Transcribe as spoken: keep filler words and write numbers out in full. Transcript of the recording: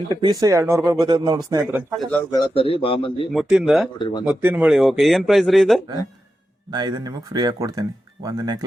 ಎಂಟು ಪೀಸ್ ಎರಡ್ನೂರು ರೂಪಾಯಿ ಬರ್ತೈತೆ ನೋಡಿ ಸ್ನೇಹಿತರೆ. ಎಲ್ಲಾರು ಬೆಳತಾರಿ ಬಾ ಮಂದಿ. ಮುತ್ತಿಂದ? ನೋಡ್ರಿ ಒಂದ್. ಮುತ್ತಿನ ಬಳಿ. ಓಕೆ, ಏನ್ ಪ್ರೈಸ್ ರೀ ಇದು? ನಾ ಇದನ್ನ ನಿಮಗೆ ಫ್ರೀ ಆಗಿ ಕೊಡ್ತೇನೆ ಒಂದು ನೆಕ್ಲೆಸ್.